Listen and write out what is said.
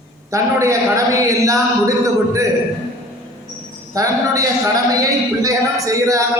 தன்னுடைய கடமையை எல்லாம் முடித்துவிட்டு தன்னுடைய கடமையை பிள்ளைகளும் செய்கிறார்கள்.